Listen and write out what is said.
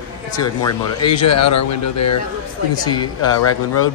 You can see like Morimoto Asia out our window there. You can see Raglan Road.